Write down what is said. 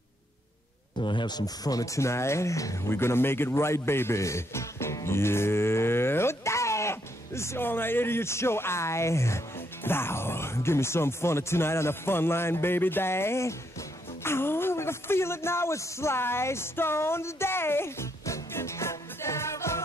Gonna have some fun tonight. We're gonna make it right, baby. Yeah. This is the All Night Idiot Show. Now, give me some fun tonight on the fun line, baby. Day. Oh, we can feel it now with Sly Stone today.